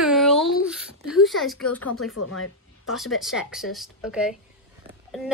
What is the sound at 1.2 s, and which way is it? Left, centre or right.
Speech, centre.